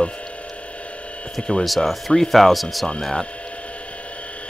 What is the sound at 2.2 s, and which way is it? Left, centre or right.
Speech, centre.